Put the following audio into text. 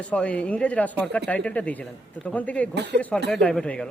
ইংরেজরা সরকার টাইটেলটা দিয়েছিলেন, তো তখন থেকে ঘোষ থেকে সরকারের ডাইভার্ট হয়ে গেল।